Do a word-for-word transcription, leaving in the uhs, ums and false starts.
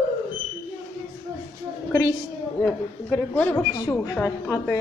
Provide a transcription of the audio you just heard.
Крис... Григорьева Ксюша. А то.